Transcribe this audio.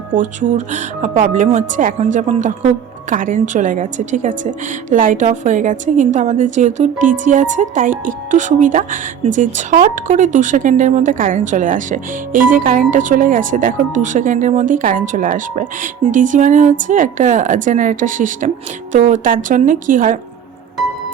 প্রচুর প্রবলেম হচ্ছে। এখন যেমন দেখো কারেন্ট চলে গেছে, ঠিক আছে, লাইট অফ হয়ে গেছে, কিন্তু আমাদের যেহেতু ডিজি আছে তাই একটু সুবিধা যে ঝট করে 2 সেকেন্ডের মধ্যে কারেন্ট চলে আসে। এই যে কারেন্টটা চলে গেছে দেখো, 2 সেকেন্ডের মধ্যেই কারেন্ট চলে আসবে। ডিজি মানে হচ্ছে একটা জেনারেটর সিস্টেম, তো তার জন্যে কি হয়,